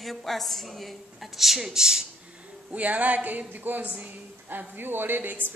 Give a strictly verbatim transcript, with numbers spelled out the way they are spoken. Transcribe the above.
Help us here at church. We are lucky because uh, have you already explained.